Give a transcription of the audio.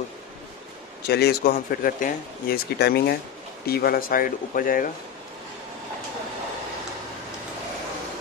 चलिए इसको हम फिट करते हैं। ये इसकी टाइमिंग है, टी वाला साइड ऊपर जाएगा।